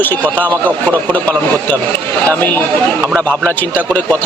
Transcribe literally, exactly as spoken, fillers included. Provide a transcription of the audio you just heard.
সেই কথা আমাকে অক্ষর অক্ষরে পালন করতে হবে। তা আমি আমরা ভাবনা চিন্তা করে কথা।